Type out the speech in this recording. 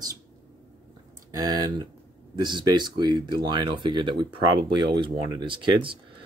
And this is basically the Lion-O figure that we probably always wanted as kids.